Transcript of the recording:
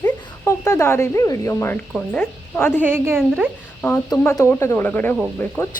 ಹೋಗ್ತಾ ದಾರೀಲಿ ವಿಡಿಯೋ ಮಾಡಿಕೊಂಡೆ. ಅದು ಹೇಗೆ ಅಂದರೆ ತುಂಬ ತೋಟದ ಒಳಗಡೆ ಹೋಗಬೇಕು.